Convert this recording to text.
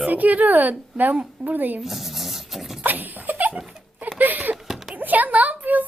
Tükürün. Ben buradayım. Ya ne yapıyorsun?